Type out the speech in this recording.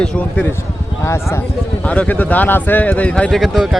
29। আচ্ছা, আরো কিন্তু ধান আছে এই সাইডে কিন্তু।